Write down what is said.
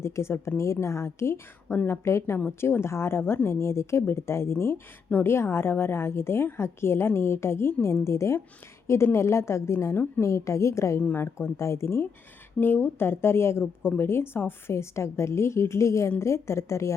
ಅದಕ್ಕೆ ಸ್ವಲ್ಪ ನೀರನ್ನ ಹಾಕಿ ಒಂದು ಪ್ಲೇಟ್ನ ಮುಚ್ಚಿ ಒಂದು 6 ಅವರ್ ನೆನೆಯೋದಕ್ಕೆ ಬಿಡ್ತಾಯಿದ್ದೀನಿ. ನೋಡಿ, 6 ಅವರ್ ಆಗಿದೆ. ಅಕ್ಕಿ ಎಲ್ಲ ನೀಟಾಗಿ ನೆಂದಿದೆ. ಇದನ್ನೆಲ್ಲ ತೆಗ್ದು ನಾನು ನೀಟಾಗಿ ಗ್ರೈಂಡ್ ಮಾಡ್ಕೊತಾ ಇದ್ದೀನಿ. ನೀವು ತರ್ತರಿಯಾಗಿ ರುಬ್ಕೊಂಬೇಡಿ, ಸಾಫ್ಟ್ ಪೇಸ್ಟಾಗಿ ಬರಲಿ. ಇಡ್ಲಿಗೆ ಅಂದರೆ ತರ್ತರಿ.